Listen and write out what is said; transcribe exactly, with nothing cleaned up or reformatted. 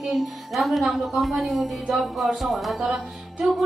राम्रो राम्रो कम्पनी जब गर्छौँ होला, तर त्यो।